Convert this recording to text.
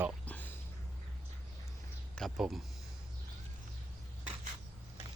ครับผม